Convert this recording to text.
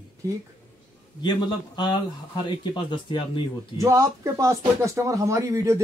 ठीक। ये मतलब हर एक के पास दस्तयाब नहीं होती है। जो आपके पास कोई कस्टमर हमारी वीडियो।